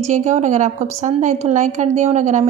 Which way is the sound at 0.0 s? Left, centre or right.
Right.